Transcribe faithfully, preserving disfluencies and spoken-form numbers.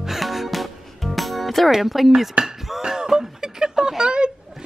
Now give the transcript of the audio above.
It's all right, I'm playing music. Oh my god. Okay.